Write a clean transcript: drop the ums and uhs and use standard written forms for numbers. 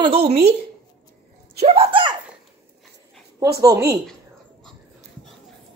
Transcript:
Wanna go with me? Sure about that? Who wants to go with me?